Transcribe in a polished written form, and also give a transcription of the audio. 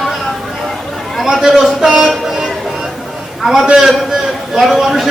আমাদের ওস্তাদ, আমাদের গণমানুষের।